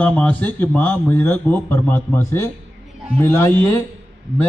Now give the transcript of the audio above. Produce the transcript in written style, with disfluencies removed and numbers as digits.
माँ से कि माँ मेरे को परमात्मा से मिलाइए, मैं।